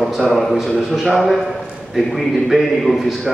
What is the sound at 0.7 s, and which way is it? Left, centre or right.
A man's voice, centre.